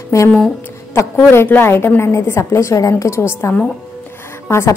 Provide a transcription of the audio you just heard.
మేము తక్కువ రేట్లో ఐటమ్ అనేది సప్లై చేయడానికి చూస్తాము. మా.